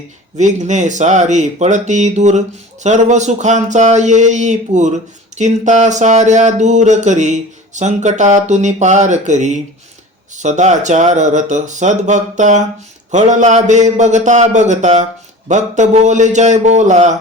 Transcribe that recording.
विघ्ने सारी पळती दूर, सर्व सुखांचा येई पूर. चिंता साऱ्या दूर करी, संकटातून पार करी. सदाचार रत सद्भक्ता, फळ लाभे बघता बघता. भक्त बोले जय बोला.